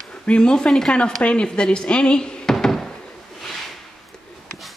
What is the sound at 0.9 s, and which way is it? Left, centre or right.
Speech, left.